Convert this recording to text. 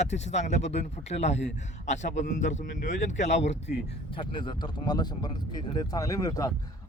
अतिशय चांगल्या पद्धतीने फुटलेला आहे. अशा पद्धतीने जर तुम्ही नियोजन केला वरती छाटणीचं तर तुम्हाला 100% घडे चांगले मिळतात.